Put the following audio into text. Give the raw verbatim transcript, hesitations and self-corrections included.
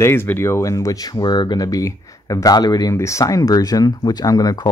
Today's video, in which we're gonna be evaluating the sine version, which I'm gonna call